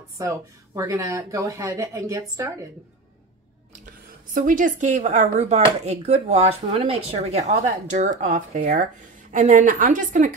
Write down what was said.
So we're gonna go ahead and get started. So we just gave our rhubarb a good wash. We want to make sure we get all that dirt off there. And then I'm just going to